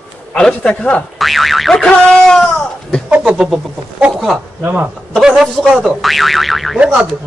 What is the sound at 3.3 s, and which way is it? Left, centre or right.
Speech, centre.